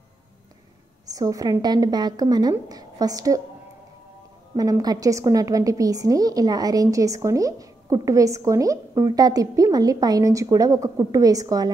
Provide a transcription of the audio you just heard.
So front and back మనం first మనం cut చేసుకున్నటువంటి పీస్ని ఇలా అరేంజ్ చేసుకొని కుట్టు వేసుకొని ఉల్టా తిప్పి మళ్ళీ పైనుంచి కూడా ఒక కుట్టు వేసుకోవాలి.